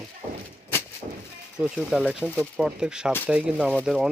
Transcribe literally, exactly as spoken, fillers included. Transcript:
প্রচুর কালেকশন। তো প্রত্যেক সপ্তাহে কিন্তু আমাদের অনেক।